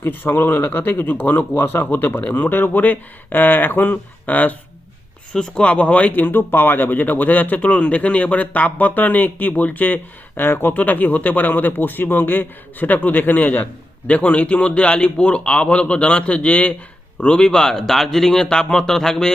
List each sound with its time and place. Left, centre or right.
0.0 s speech: left
5.3 s speech: centre; by 10.8 s left
10.8 s a man's voice: left; by 19.3 s centre